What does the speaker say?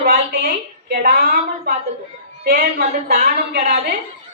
வாழ்க்கையை கெடாமல் பார்த்துக்கும். தேன் வந்து தானும் கெடாது.